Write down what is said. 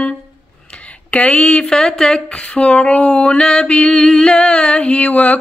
كيف تكفرون بالله.